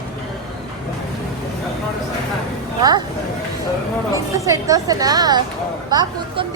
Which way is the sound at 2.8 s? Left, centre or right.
Centre.